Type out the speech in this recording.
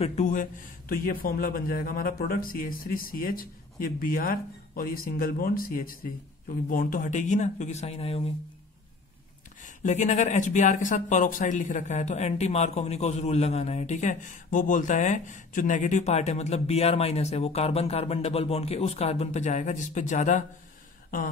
पे 2 है, तो ये फॉर्मूला बन जाएगा हमारा प्रोडक्ट CH3CH, ये Br और ये single bond CH3, क्योंकि बॉन्ड तो हटेगी ना क्योंकि साइन आए होंगे। लेकिन अगर HBr के साथ परऑक्साइड लिख रखा है तो anti Markovnikov rule लगाना है, ठीक है। वो बोलता है जो नेगेटिव पार्ट है मतलब Br minus है, वो carbon carbon double bond के उस कार्बन पे जाएगा जिस पे ज्यादा।